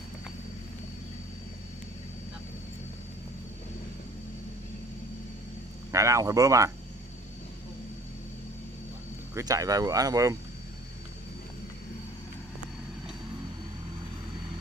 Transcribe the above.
Ngày nào cũng phải bơm à? Cứ chạy vài bữa nó bơm.